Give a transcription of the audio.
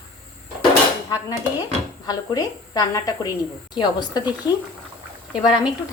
ঢাকনা দিয়ে ভালো করে রান্নাটা করে নিব। কি অবস্থা দেখি। এবার আমি একটু।